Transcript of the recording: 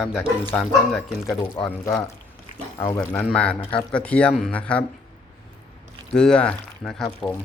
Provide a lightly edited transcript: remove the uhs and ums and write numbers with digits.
อยากกินสามชั้นอยากกินกระดูกอ่อนก็ เอาแบบนั้นมานะครับ กระเทียมนะครับ เกลือนะครับผม